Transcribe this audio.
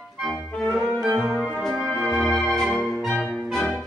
(no speech)